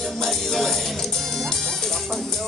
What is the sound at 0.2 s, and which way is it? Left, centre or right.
Music, centre.